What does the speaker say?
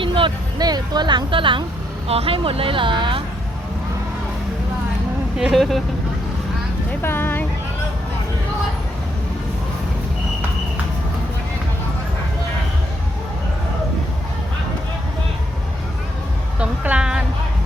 กินหมดเนี่ยตัวหลังตัวหลัง อ๋อให้หมดเลยเหรอ บ๊ายบาย สงกรานต์